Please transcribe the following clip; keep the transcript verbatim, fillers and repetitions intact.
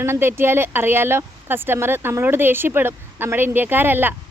തെറ്റിയാൽ അറിയാലോ, കസ്റ്റമർ നമ്മളോട് ദേഷ്യപ്പെടും. നമ്മുടെ ഇന്ത്യക്കാരല്ല.